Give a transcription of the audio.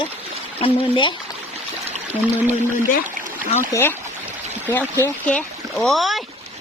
มันมื่นเด้ มื่น มื่น มื่น มื่นเด้ โอเค โอเค โอเค โอเค โอ้ย